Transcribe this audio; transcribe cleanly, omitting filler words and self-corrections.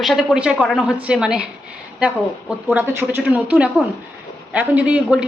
ওর সাথে পরিচয় করানো হচ্ছে। মানে দেখো, ওরা তো ছোটো ছোটো নতুন, এখন এখন যদি গোল্ডি।